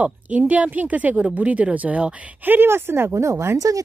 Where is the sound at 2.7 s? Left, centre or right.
Right.